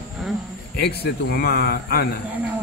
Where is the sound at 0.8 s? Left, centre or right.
Left.